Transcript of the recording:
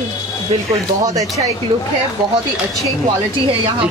बिल्कुल, बहुत अच्छा एक लुक है, बहुत ही अच्छी क्वालिटी है यहाँ।